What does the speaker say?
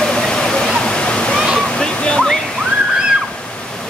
It's deep down there.